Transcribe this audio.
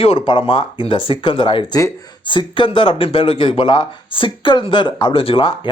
ஒரு படமாக இந்த சிக்கந்தர் ஆயிடுச்சு. சிக்கந்தர் அப்படின்னு பேர் வைக்கிறதுக்கு போல சிக்கந்தர் அப்படின்னு வச்சுக்கலாம்.